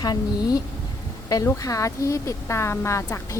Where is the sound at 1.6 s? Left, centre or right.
Left.